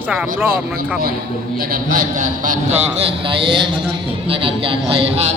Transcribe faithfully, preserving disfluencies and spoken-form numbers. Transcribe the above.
สามรอบนะครับ นะครับมาจากบ้านใดเมืองใด นะครับจากไทยอา